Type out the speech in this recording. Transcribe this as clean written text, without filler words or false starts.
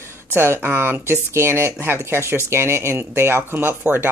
to just scan it, have the cashier scan it, and they all come up for $1.